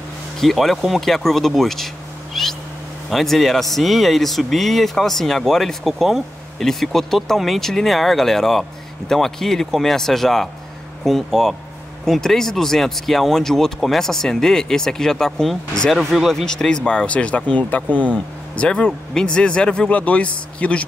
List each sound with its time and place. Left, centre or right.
0.4 s speech: centre
2.3 s cat: centre
3.1 s speech: centre